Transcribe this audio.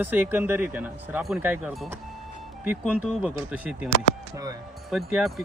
तसं एकंदरीत आहे ना सर, आपण काय करतो, पीक कोणतं उभं करतो शेतीमध्ये, पण त्या पीक.